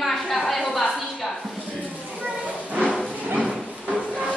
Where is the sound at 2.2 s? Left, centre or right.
Right.